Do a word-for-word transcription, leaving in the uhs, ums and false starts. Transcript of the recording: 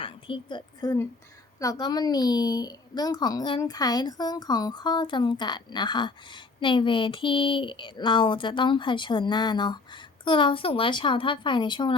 ๆ ที่เกิดขึ้น แล้วก็มันมีเรื่องของเงื่อนไขเรื่องของข้อจำกัดนะคะ ใน way ที่เราจะต้องเผชิญหน้าเนาะ คือเรารู้สึกว่าชาวธาตุไฟในช่วง